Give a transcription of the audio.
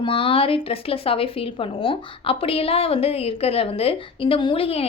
மாதிரி ட்ரெஸ்லெஸ்ஸாகவே ஃபீல் பண்ணுவோம். அப்படியெல்லாம் வந்து இருக்கிறதுல வந்து இந்த மூலிகை.